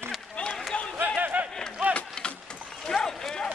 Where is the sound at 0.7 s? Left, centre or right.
Left.